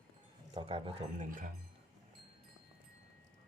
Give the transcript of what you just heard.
ต่อการผสมหนึ่งครั้ง